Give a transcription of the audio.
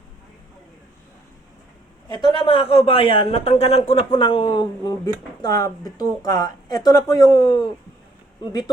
Ito na mga kaubayan, natanggalan ko na po ng bituka. Ito na po yung bituka.